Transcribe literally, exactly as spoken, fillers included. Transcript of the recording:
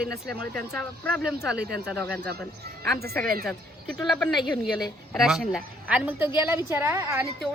नसल्यामुळे त्यांचा प्रॉब्लेम चालू आहे त्यांचा दोघांचा पण, आमचा सगळ्यांचाच. किटूला पण नाही घेऊन गेले राशनला आणि मग तो गेला बिचारा आणि तो.